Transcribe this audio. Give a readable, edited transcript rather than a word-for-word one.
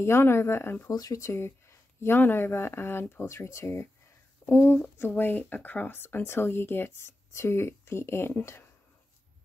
Yarn over and pull through 2, yarn over and pull through 2, all the way across until you get to the end.